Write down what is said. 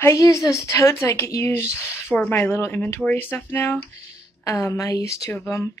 I use those totes I get used for my little inventory stuff now. I use two of them.